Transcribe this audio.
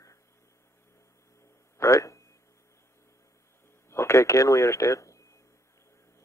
Right? Okay, Ken, we understand.